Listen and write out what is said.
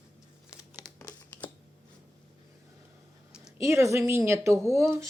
І розуміння того,